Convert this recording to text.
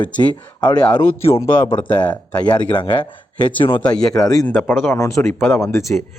வச்சு அவருடைய 69வது படத்தை தயாரிக்கிறாங்க. ஹெச் வினோத்தா இயக்குறாரு. இந்த படத்தோட அனௌன்ஸ்மெண்ட் இப்போ தான் வந்துச்சு.